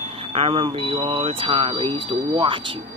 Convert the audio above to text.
I remember you all the time. I used to watch you.